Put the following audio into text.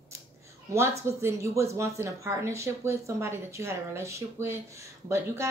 You was once in a partnership with somebody that you had a relationship with, but you guys.